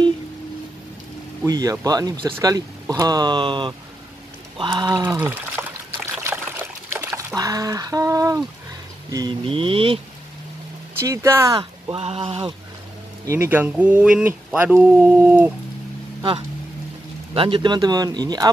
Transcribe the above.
Wih, apa nih, besar sekali. Wow. Wow. Wow. Ini cita. Wow. Ini gangguin nih. Waduh. Ah. Lanjut teman-teman. Ini apa?